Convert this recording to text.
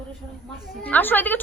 আসো এদিকে।